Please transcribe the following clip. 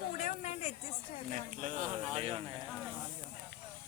మూడే ఉన్నాయండి, అడ్జస్ట్. నెట్లో లేవండి.